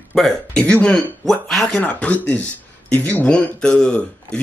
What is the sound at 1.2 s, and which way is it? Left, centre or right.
Speech, centre.